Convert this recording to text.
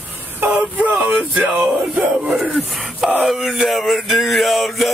I promise y'all I would never do y'all.